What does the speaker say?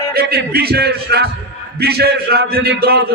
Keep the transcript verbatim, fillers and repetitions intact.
একটি বিশেষ বিশেষ রাজনৈতিক দল।